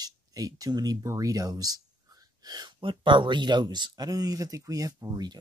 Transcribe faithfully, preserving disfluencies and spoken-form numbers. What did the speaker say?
Ate too many burritos. What burritos? I don't even think we have burritos.